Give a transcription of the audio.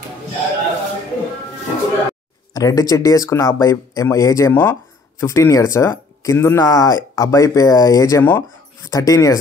Red చెడ్డీ వేసుకున్న అబ్బాయి ఏమో ఏజ్ ఏమో 15 ఇయర్స్, కిందున్న అబ్బాయి ఏజ్ ఏమో 13 ఇయర్స్.